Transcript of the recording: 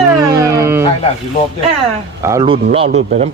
ใช่แล้วสิลบเนี่ย เออ รุ่นล่อรุ่นไปน้ำ